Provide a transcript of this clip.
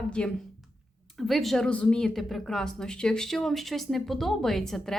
Ви вже розумієте прекрасно, що якщо вам щось не подобається, треба.